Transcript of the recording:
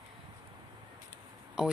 А ось.